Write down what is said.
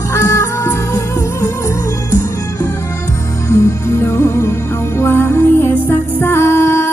หยุดโลกเอาไว้สักสา